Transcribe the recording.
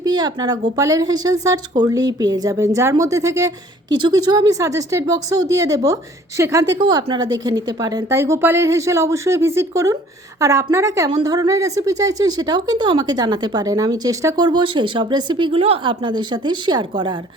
আপনারা গোপালের হেসেল সার্চ করলেই পেয়ে যাবেন, যার মধ্যে থেকে কিছু কিছু আমি সাজেস্টেড বক্সেও দিয়ে দেব, সেখান থেকেও আপনারা দেখে নিতে পারেন। তাই গোপালের হেসেল অবশ্যই ভিজিট করুন। আর আপনারা কেমন ধরনের রেসিপি চাইছেন সেটাও কিন্তু আমাকে জানাতে পারেন, আমি চেষ্টা করব সেই সব রেসিপিগুলো আপনাদের সাথে শেয়ার করার।